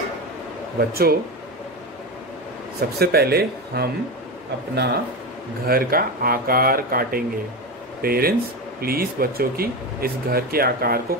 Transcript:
बच्चों, सबसे पहले हम अपना घर का आकार काटेंगे। पेरेंट्स प्लीज बच्चों की इस घर के आकार को।